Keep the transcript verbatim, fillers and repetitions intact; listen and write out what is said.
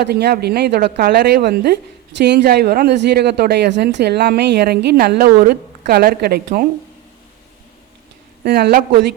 பார்த்திங்க அப்படின்னா இதோட கலரே வந்து சேஞ்ச் ஆகி வரும். அந்த சீரகத்தோட எசன்ஸ் எல்லாமே இறங்கி நல்ல ஒரு கலர் கிடைக்கும். இது நல்லா கொதி.